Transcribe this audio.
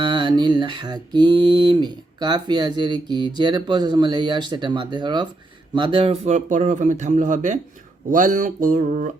হাকিমি। কাফিয়া জের কি, জের পর ইয়াস, সেটা মাদে হরফ, মাদে হরফ পর হরফ আমি থামলে হবে। ওয়াল।